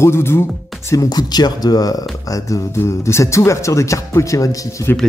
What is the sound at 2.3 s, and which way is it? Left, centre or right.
Speech, left.